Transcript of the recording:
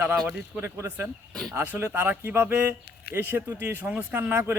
যারা অডিট করে করেছেন, আসলে তারা কিভাবে এই সেতুটি সংস্কার না করে।